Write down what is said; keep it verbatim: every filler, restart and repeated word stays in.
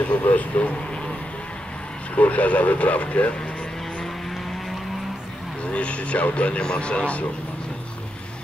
Po prostu skórka za wyprawkę. Zniszczyć auto nie ma sensu.